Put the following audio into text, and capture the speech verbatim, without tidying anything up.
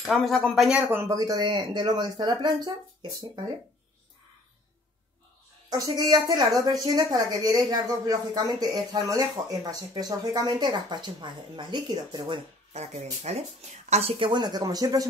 Vamos a acompañar con un poquito de, de lomo de esta a la plancha y así, ¿vale? Os he querido hacer las dos versiones para que vierais las dos, lógicamente, el salmonejo es más espeso, lógicamente, el gazpacho es más, más líquido, pero bueno, para que veáis, ¿vale? Así que bueno, que como siempre os